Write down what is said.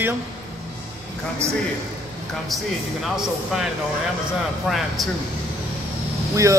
Come see it. Come see it. You can also find it on Amazon Prime too. We